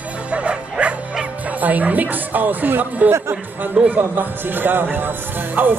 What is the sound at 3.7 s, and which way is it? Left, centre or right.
Speech, right.